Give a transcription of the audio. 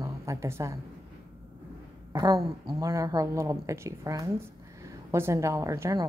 Like I said, one of her little bitchy friends was in Dollar General.